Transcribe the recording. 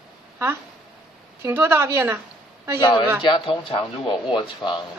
啊，挺多大便呢，那些老人家通常如果卧床。